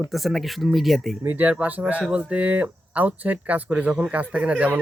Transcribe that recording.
করতেছেন নাকি শুধু মিডিয়াতেই? মিডিয়ার পাশাপাশি বলতে আউটসাইড কাজ করি, যখন কাজ থাকে না, যেমন।